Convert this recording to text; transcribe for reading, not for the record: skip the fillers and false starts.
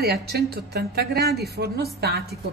A 180 gradi, forno statico.